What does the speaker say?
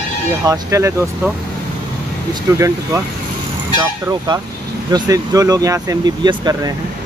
ये हॉस्टल है दोस्तों स्टूडेंट का, डॉक्टरों का, जो लोग यहाँ से MBBS कर रहे हैं।